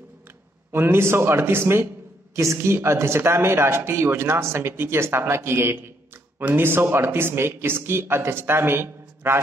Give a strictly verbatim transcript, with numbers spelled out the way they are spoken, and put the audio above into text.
उन्नीस सौ अड़तीस में किसकी अध्यक्षता में राष्ट्रीय योजना समिति की स्थापना की गई थी? उन्नीस सौ अड़तीस में किसकी अध्यक्षता में राष्ट्रीय